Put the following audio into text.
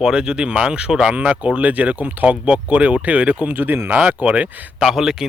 পরে যদি মাংস রান্না করলে যেরকম থকবক করে ওঠে, ওইরকম যদি না করে তাহলে কিন্তু।